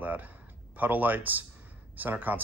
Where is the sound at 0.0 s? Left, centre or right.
Right.